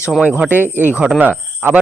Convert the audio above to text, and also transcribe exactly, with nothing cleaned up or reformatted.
সময় ঘটে এই ঘটনা। আবার।